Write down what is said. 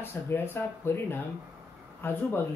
सगळ्याचा परिणाम आजूबाजू.